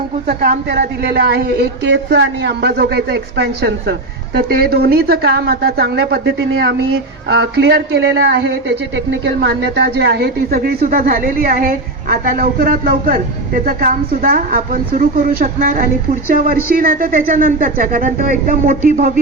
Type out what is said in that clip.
संकुलचं काम त्याला दिलेलं आहे, एक केसचं आणि अंबाजोगाईचं एक्सपॅन्शनचं. तर ते दोन्हीचं काम आता चांगल्या पद्धतीने आम्ही क्लिअर केलेलं आहे. त्याची टेक्निकल मान्यता जी आहे ती सगळी सुद्धा झालेली आहे. आता लवकरात लवकर त्याचं काम सुद्धा आपण सुरू करू शकणार आणि पुढच्या वर्षी नाही तर त्याच्यानंतरच्या, कारण तो एकदम मोठी भव्य.